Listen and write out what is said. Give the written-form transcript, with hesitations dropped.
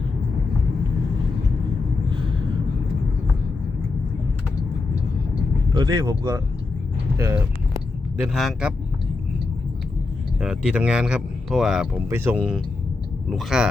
ตอนนี้ผมก็ เดินทางกลับ ตี้ทำงานครับ เพราะว่าผมไปส่ง ลูกค้า